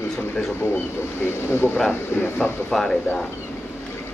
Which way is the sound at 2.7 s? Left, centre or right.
Centre.